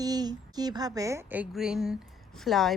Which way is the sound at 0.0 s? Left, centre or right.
Centre.